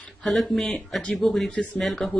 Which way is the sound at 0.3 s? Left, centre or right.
Centre.